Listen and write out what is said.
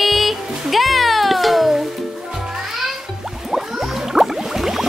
Go!